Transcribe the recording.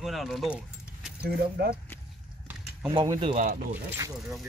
Nào nó đổ. Từ động đất. Không bom nguyên tử vào đổ đấy.